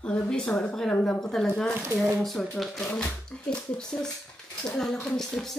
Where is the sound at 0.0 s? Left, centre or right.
Centre.